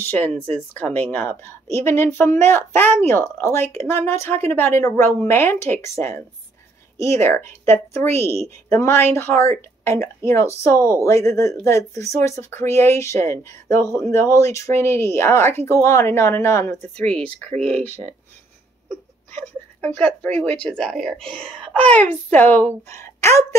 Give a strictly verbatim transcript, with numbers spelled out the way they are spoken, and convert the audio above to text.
Is coming up, even in fam- familial, like, I'm not talking about in a romantic sense either. The three, the mind, heart, and, you know, soul, like the, the, the, the source of creation, the, the Holy Trinity. I, I can go on and on and on with the threes. Creation. I've got three witches out here. I'm so out